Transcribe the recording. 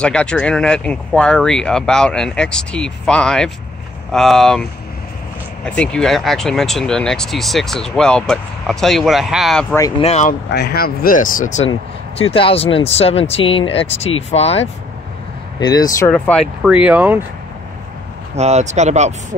I got your internet inquiry about an XT5. I think you actually mentioned an XT6 as well, but I'll tell you what I have right now. I have this. It's an 2017 XT5. It is certified pre-owned. It's got about